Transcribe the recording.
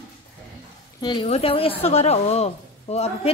फेरि हो त्यहाँ यसो गर। हो हो, अब फेरि।